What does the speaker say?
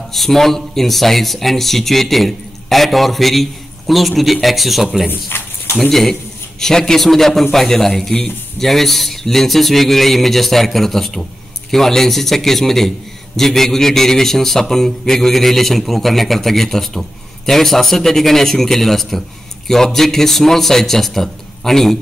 Small in size and situated at or very close to the axis of lens. म्हणजे ह्या केसमध्ये आपण पाहिलेलं आहे की ज्यावेळेस लेन्सेस वेगवेगळे इमेजेस तयार करत असतो किंवा लेन्सेसच्या केसमध्ये जे वेगवेगळे डेरिवेशन्स आपण वेगवेगळे रिलेशन प्रूव्ह करण्याकरता घेत असतो, त्यावेळेस असं त्या ठिकाणी अश्युम केलेलं असतं की ऑब्जेक्ट हे स्मॉल साईजचे असतात आणि.